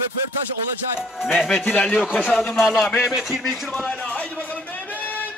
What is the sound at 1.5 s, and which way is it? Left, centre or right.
Speech, left.